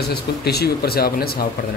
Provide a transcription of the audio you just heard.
इसको tissue paper से आपने साफ कर देना।